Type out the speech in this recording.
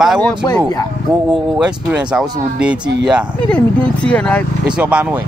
I want to know wo experience a wo sɛ wo date yi a. Me de me date yɛ na. Esi ɔbaa no wɛ.